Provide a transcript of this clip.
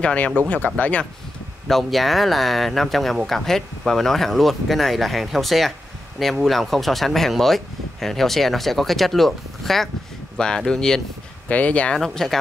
Cho anh em đúng theo cặp đấy nha. Đồng giá là 500.000 một cặp hết. Và mình nói thẳng luôn, cái này là hàng theo xe, anh em vui lòng không so sánh với hàng mới. Hàng theo xe nó sẽ có cái chất lượng khác và đương nhiên cái giá nó cũng sẽ cao.